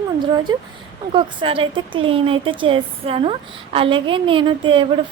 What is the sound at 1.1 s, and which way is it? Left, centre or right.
Speech, right.